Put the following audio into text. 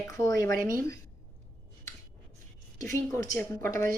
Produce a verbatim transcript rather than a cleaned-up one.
দেখো, এবারে আমি টিফিন করছি। এখন কটা বাজে?